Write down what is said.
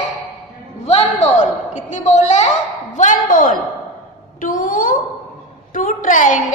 One ball. कितनी ball है? One ball. Two, two triangle.